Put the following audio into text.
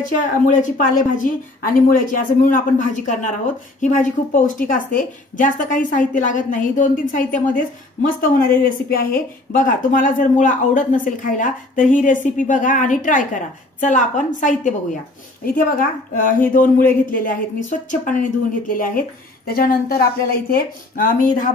मुळ्याची पालेभाजी आणि मुळ्याची असं मिळून आपण भाजी करणार आहोत. ही भाजी खूप पौष्टिक असते, जास्त काही साहित्य लागत नाही, 2-3 साहित्यामध्येच मस्त होणारी रेसिपी आहे. बघा, तुम्हाला जर मुळा आवडत नसेल खायला तर ही रेसिपी बघा आणि ट्राय करा. चला आपण साहित्य बघूया. इथे बघा, हे 2 मुळे घेतलेले आहेत, मी स्वच्छ पाण्याने धुवून घेतलेले आहेत. त्याच्यानंतर आपल्याला इथे मी 10